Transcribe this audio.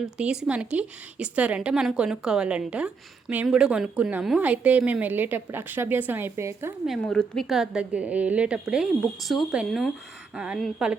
తీసి మనకి ఇస్తారంట, మనం కొనుక్కోవాలంట. మేము కూడా కొనుక్కున్నాము. అయితే మేము వెళ్ళేటప్పుడు అక్షరాభ్యాసం అయిపోయాక మేము రుత్విక దగ్గర వెళ్ళేటప్పుడే బుక్స్, పెన్ను.